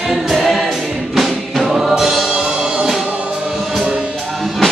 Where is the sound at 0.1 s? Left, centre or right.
Centre.